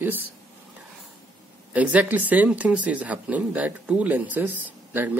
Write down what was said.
Is exactly same things is happening, that two lenses, that